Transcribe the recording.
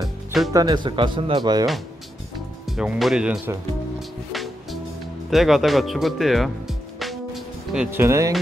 절단해서 갔었나 봐요. 용머리 전설. 떼가다가 죽었대요. 네, 전행.